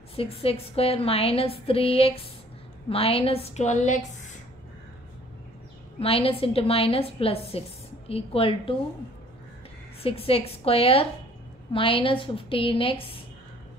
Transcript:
6x square minus 3x minus 12x minus into minus plus 6 equal to 6x square minus 15x.